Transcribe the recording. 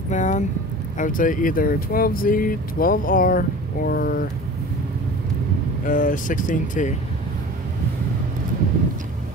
Bound, I would say either 12Z, 12R, or 16T.